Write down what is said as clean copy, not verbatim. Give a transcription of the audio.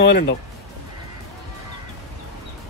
പോലെ ഉണ്ടാവും.